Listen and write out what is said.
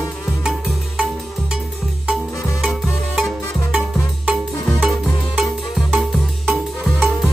(no speech)